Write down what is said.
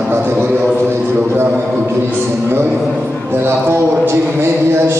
Categoria 100 de kilograme, culturii seniori, de la Power Gym Mediaș.